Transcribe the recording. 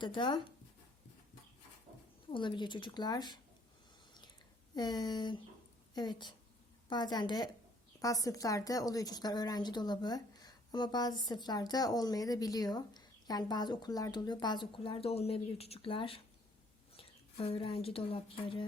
Da olabiliyor çocuklar. Evet. Bazen de bazı sınıflarda oluyor çocuklar öğrenci dolabı. Ama bazı sınıflarda olmayabiliyor. Yani bazı okullarda oluyor, bazı okullarda olmayabiliyor çocuklar. Öğrenci dolapları.